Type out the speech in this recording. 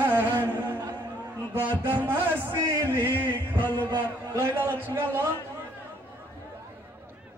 बदमाशी लिखल बा। लैला छुआ लो।